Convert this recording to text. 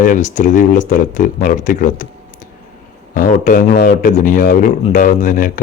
വിസ്തൃതിയുള്ള സ്ഥലത്ത് മലർത്തി കിടത്തും. ആ ഒട്ടകങ്ങളാകട്ടെ ദുനിയാവിൽ ഉണ്ടാകുന്നതിനേക്കാൾ.